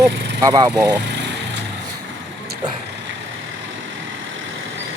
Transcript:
บ้าบ้าบอ